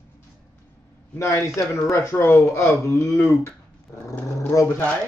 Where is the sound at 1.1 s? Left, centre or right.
Left.